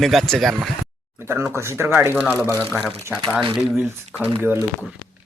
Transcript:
गच्च करणार. मित्रांनो, कशी तर गाडी घेऊन आलो बघा घरापाशी. आता आणले व्हील्स, खाऊन घेऊया लवकर.